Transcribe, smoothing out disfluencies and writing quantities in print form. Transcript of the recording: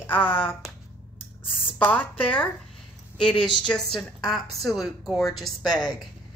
spot there. It is just an absolute gorgeous bag.